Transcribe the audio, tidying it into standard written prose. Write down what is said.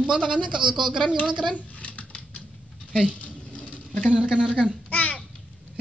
Jempol tangannya kok keren, gimana keren? Hei, rekan, rekan, rekan.